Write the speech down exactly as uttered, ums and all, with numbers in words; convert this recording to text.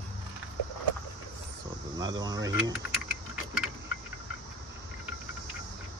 So there's another one right here.